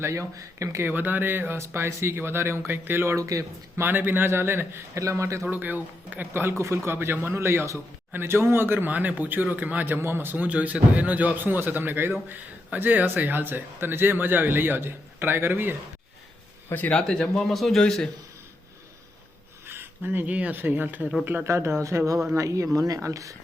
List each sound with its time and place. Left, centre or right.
0.0 s speech: right
0.8 s a man's voice: right
3.2 s speech: right
3.8 s a man's voice: right
4.9 s speech: right
5.5 s a man's voice: right
8.9 s a man's voice: right
10.3 s a man's voice: right
16.7 s speech: left
17.0 s a man's voice: centre
19.6 s speech: right
21.4 s speech: right